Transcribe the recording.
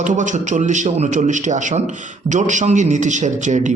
গত বছর 40-এ 39টি আসন জোট সঙ্গী নীতিশের জেডিইউ।